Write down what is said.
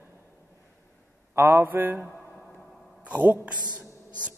Ave Crux.